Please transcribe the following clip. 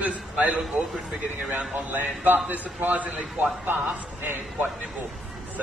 May look awkward for getting around on land, but they're surprisingly quite fast and quite nimble. So